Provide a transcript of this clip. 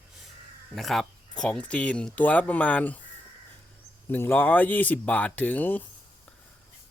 นะครับ ของจีนตัวละประมาณ 120 บาทถึง